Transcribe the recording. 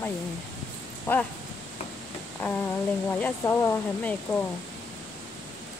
乜嘢？好啦，另外一首啊係咩歌啊？